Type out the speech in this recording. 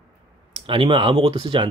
아니면 아무것도 쓰지.